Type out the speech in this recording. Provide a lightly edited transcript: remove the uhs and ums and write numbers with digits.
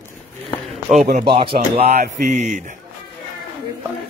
Open a box on live feed.